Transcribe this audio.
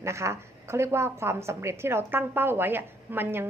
นะคะเขาเรียกว่าความสำเร็จที่เราตั้งเป้าไว้อะมันยัง